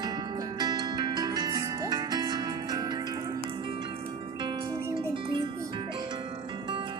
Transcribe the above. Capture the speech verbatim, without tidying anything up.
Using the blue paper.